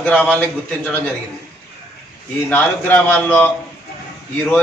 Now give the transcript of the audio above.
గ్రామాల్ని గుర్తించడం జరిగింది. ఈ 4 గ్రామాల్లో ఈరోజు.